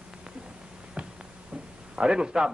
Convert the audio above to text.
I didn't stop.